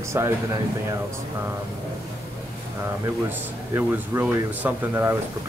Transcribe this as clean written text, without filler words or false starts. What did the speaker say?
Excited than anything else. It was something that I was prepared.